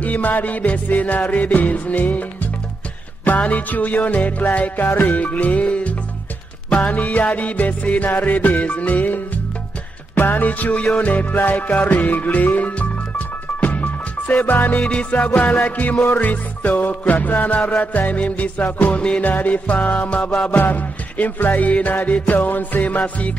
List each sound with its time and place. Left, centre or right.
0.0 s music: left
14.9 s music: left
18.9 s music: left
19.2 s music: left